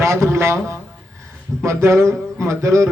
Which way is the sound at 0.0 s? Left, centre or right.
Right.